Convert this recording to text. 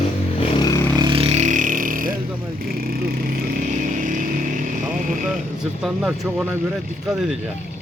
Her zaman için huzursuzsun. Ama burada zırtlanlar çok, ona göre dikkat edeceğim.